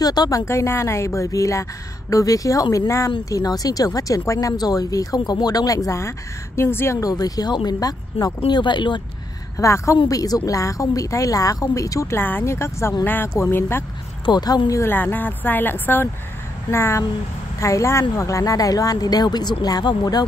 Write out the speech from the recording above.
Chưa tốt bằng cây na này, bởi vì là đối với khí hậu miền Nam thì nó sinh trưởng phát triển quanh năm rồi vì không có mùa đông lạnh giá. Nhưng riêng đối với khí hậu miền Bắc nó cũng như vậy luôn. Và không bị rụng lá, không bị thay lá, không bị chút lá như các dòng na của miền Bắc phổ thông như là na Dai Lạng Sơn, na Thái Lan hoặc là na Đài Loan thì đều bị rụng lá vào mùa đông.